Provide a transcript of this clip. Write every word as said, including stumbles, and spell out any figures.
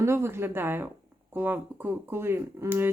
Воно виглядає, коли, коли.